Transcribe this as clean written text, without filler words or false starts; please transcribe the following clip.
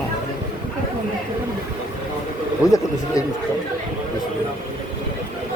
ওই দেখো।